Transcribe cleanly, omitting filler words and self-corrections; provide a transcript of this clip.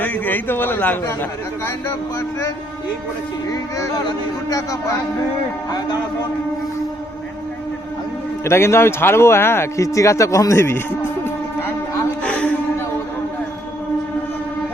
এই তো বলে লাগবে না। Kind of person এই বলেছি। 2 টাকা person. এটা কিন্তু আমি ছাড়বো, হ্যাঁ, খিস্তি গাছটা কম দিবি।